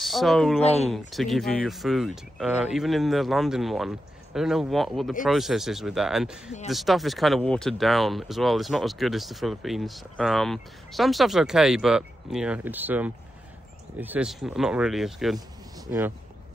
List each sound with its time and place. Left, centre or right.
0.0 s speech: centre
0.6 s speech: centre
0.9 s speech: centre